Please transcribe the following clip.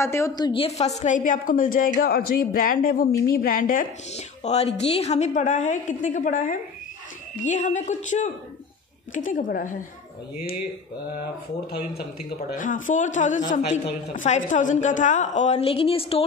आते हो तो ये फर्स्ट क्राई पे आपको मिल जाएगा। और जो ये ब्रांड है वो मिमी ब्रांड है। और ये हमें पड़ा है, कितने का पड़ा है ये हमें, कुछ कितने का पड़ा है? ये 4000 समथिंग का पड़ा है। हाँ, 4000 समथिंग, 5000 का था। और लेकिन ये स्टोर।